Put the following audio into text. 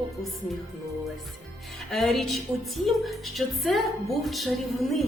Усміхнулася. Річ у тім, що це був чарівний.